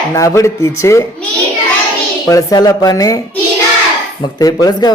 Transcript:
नावडतीचे पळसाला पाने, मग ते पळसगाव.